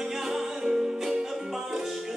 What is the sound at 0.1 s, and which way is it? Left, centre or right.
Music, centre.